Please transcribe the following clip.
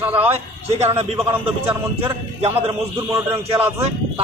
সাজা হয়। সেই কারণে বিবেকানন্দ বিচার মঞ্চের যে আমাদের মজদুর মনিটরিং সেল আছে।